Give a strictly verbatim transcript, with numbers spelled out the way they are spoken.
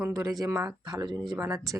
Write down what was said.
ধরে যে মা ভালো জিনিস বানাচ্ছে।